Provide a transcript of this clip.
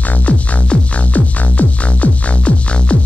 (no speech)